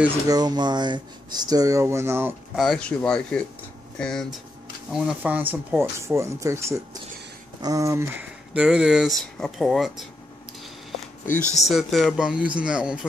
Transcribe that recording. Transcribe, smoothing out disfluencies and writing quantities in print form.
Days ago, my stereo went out. I actually like it, and I want to find some parts for it and fix it. There it is, a part. It used to sit there, but I'm using that one for